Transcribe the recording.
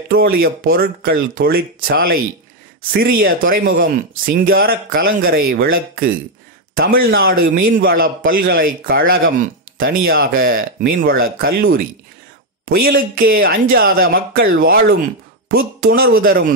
பெட்ரோலிய பொருட்கள் தொழிற்சாலை, சிறிய துறைமுகம், சிங்கார கலங்கரை விளக்கு, தமிழ்நாடு மீன்வள பல்கலைக்கழகம், தனியாக மீன்வள கல்லூரி, புயலுக்கே அஞ்சாத மக்கள் வாழும் புத்துணர்வு தரும்.